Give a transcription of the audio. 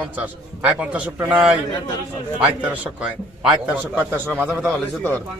50, আয় 50 উপরে নাই, আয় 1300 কয়, আয় 1300 কয়, 1300 মাথা ব্যথা ভালো হয়েছে তোর।